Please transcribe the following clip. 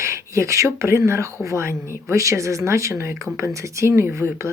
Якщо при нарахуванні вище зазначеної компенсаційної виплати